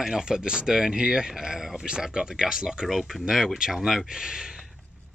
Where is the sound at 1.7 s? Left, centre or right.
Right.